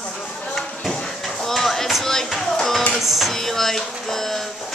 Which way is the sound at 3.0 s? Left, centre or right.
Centre.